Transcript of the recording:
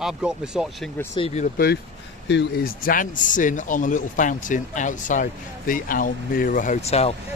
I've got Miss Ochieng Gracivia LaBeouf, who is dancing on a little fountain outside the Almira Hotel.